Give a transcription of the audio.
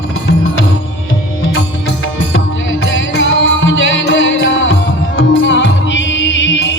जय जय राम, जय जय राम.